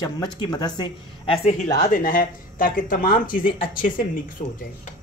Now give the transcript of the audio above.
चम्मच की मदद से ऐसे हिला देना है ताकि तमाम चीज़ें अच्छे से मिक्स हो जाएं।